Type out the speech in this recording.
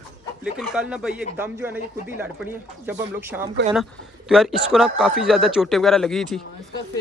लेकिन कल ना भाई एकदम जो है ना ये खुद ही लड़ पड़ी है। जब हम लोग शाम को है ना तो यार इसको ना काफ़ी ज़्यादा चोटें वगैरह लगी थी।